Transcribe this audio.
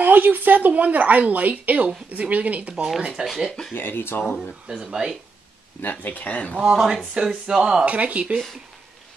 Oh, you fed the one that I like. Ew. Is it really gonna eat the balls? Can I touch it? Yeah, it eats all of it. Does it bite? No, they can. Oh, it's so soft. Can I keep it?